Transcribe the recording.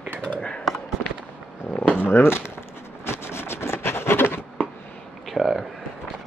Okay. One moment. Okay.